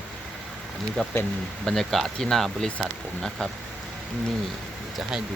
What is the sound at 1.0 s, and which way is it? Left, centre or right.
Speech, centre.